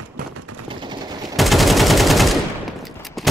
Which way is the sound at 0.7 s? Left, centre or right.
Centre.